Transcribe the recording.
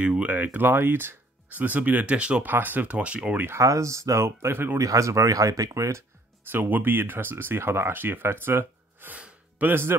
Glide. So this will be an additional passive to what she already has. Now, Lifeline already has a very high pick rate, so it would be interesting to see how that actually affects her. But this is it.